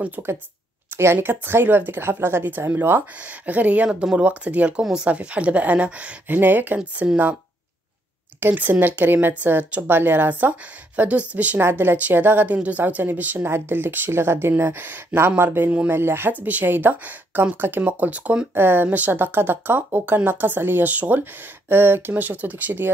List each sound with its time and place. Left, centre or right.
0.9 s speech: right
3.4 s speech: right
8.4 s speech: right
11.7 s speech: right
18.5 s speech: right